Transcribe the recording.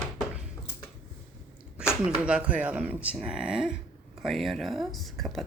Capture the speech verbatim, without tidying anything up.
Kuşumuzu da koyalım içine. Koyuyoruz. Kapat.